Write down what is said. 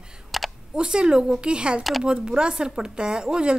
उससे लोगों की हेल्थ पर बहुत बुरा असर पड़ता है। वो जल्दी।